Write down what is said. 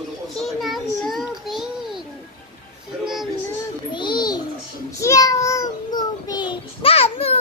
She's not moving. She's not moving. She's not moving. Not moving.